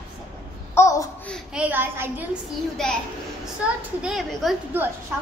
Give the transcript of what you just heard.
Oh, hey guys, I didn't see you there. So today we're going to do a shout.